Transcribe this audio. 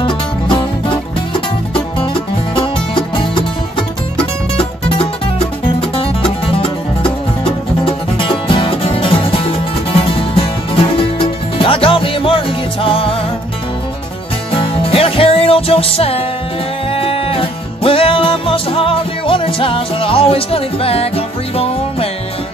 I got me a Martin guitar, and I carried old Joe sack. Well, I must have hogged you 100 times, but I always got it back. I'm a freeborn man.